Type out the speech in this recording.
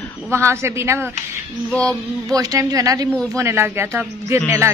वहाँ से भी ना वो वॉच टाइम जो है ना रिमूव होने लग गया था, गिरने लग।